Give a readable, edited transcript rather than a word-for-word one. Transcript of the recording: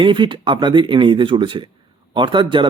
Benefit আপনাদের এনে দিতে চলেছে। অর্থাৎ যারা